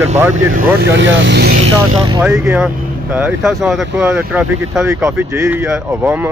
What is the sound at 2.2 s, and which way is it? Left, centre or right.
Speech, centre.